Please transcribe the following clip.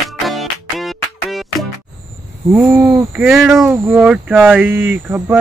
هو ڪهڙو ڳوٺ آ هي خبر.